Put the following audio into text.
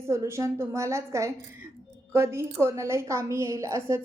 Solution तुम्हालाच काय, कधीही कोणालाही कामी येईल असंच.